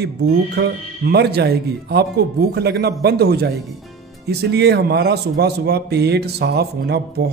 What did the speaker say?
भूख मर जाएगी, आपको भूख लगना बंद हो जाएगी। इसलिए हमारा सुबह सुबह पेट साफ होना बहुत।